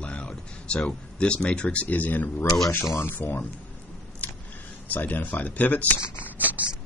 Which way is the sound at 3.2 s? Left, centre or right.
Left.